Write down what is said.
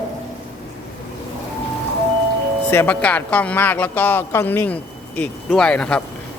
เสียงประกาศกล้องมากแล้วก็กล้องนิ่งอีกด้วยนะครับ